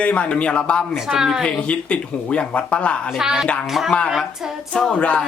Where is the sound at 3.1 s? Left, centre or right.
Centre.